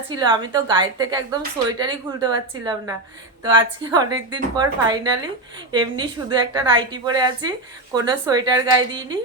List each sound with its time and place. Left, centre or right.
0.2 s a woman's voice: centre